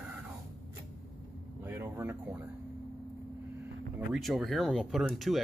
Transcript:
Lay it over in the corner. I'm gonna reach over here and we're gonna put her in 2X